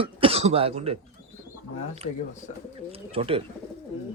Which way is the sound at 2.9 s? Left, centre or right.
Centre.